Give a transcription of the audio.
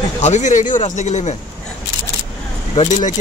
अभी भी रेडी हूँ रास्ते के लिए मैं, गड्डी लेके।